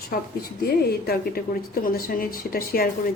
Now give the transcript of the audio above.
সব কিছু দিয়ে এই তরকারিটা করেছি, তোমাদের সঙ্গে সেটা শেয়ার করেছি।